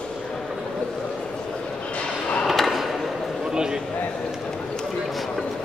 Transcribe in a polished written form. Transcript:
Odložit.